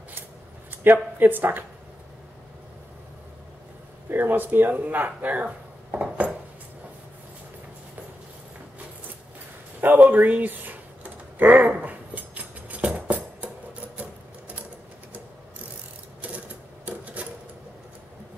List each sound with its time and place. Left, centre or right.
0.7 s speech: right
4.1 s speech: right
5.9 s cutlery: right
9.8 s speech: right
11.3 s dog: right
12.8 s music: right
16.8 s typewriter: right